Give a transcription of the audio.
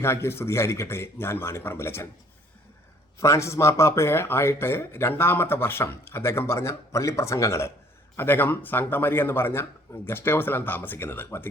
സ്തുതിയായിരിക്കട്ടെ. ഞാൻ മാണിപ്പറമ്പിലച്ചൻ. ഫ്രാൻസിസ് മാർപ്പാപ്പയെ ആയിട്ട് രണ്ടാമത്തെ വർഷം അദ്ദേഹം പറഞ്ഞ പള്ളിപ്രസംഗങ്ങൾ, അദ്ദേഹം സാങ്തമരി എന്ന് പറഞ്ഞ ഗസ്റ്റ് ഹൗസിലാണ് താമസിക്കുന്നത്.